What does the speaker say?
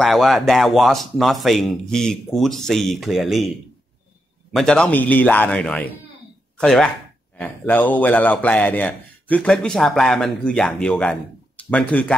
ปลว่า there was nothing he could see clearly มันจะต้องมีลีลาหน่อยๆ เข้าใจไหมแล้วเวลาเราแปลเนี่ย คือเคล็ดวิชาแปลมันคืออย่างเดียวกัน มันคือการ